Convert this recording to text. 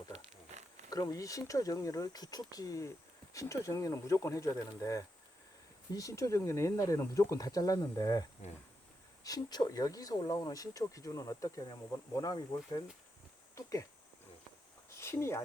그럼 이 신초 정리를 주축지 신초 정리는 무조건 해줘야 되는데 이 신초 정리는 옛날에는 무조건 다 잘랐는데 신초 여기서 올라오는 신초 기준은 어떻게 하냐면 모나미 볼펜 두께 신이.